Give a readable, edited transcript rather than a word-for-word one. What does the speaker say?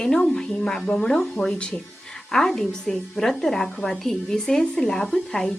તેનો મહિમા બમણો હોય છે. આ દિવસે વ્રત રાખવાથી વિશેષ લાભ થાય.